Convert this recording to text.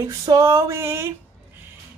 Abençoe.